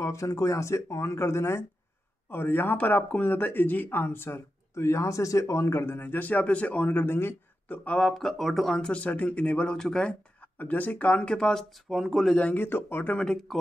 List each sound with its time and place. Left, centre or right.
0.0 s speech: left
2.2 s speech: left
7.7 s speech: left
8.1 s speech: centre
8.8 s speech: left
10.4 s speech: left
11.3 s speech: centre
11.9 s speech: centre
12.4 s speech: left
12.6 s speech: left
13.1 s speech: centre